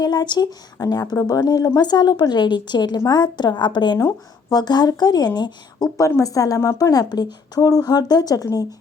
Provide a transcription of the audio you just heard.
છે અને આપણો બનેલો મસાલો પણ રેડી છે. એટલે માત્ર આપણે એનો વઘાર કરી અને ઉપર મસાલામાં પણ આપણે થોડું હળદર ચટણી.